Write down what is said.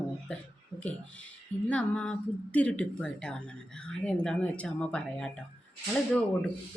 നോക്ക്. ഓക്കെ, ഇന്ന് അമ്മ പുതിയൊരു ടിപ്പായിട്ടാണ് വന്നത്. അതെന്താണെന്ന് വെച്ചാൽ അമ്മ പറയാം കേട്ടോ. നിങ്ങളിത്.